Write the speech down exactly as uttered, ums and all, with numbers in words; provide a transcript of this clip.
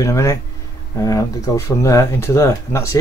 In a minute, um, that goes from there into there, and that's the